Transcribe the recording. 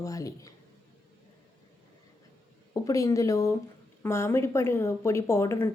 ఇప్పుడు ఇందులో మామిడి పొడి పౌడర్.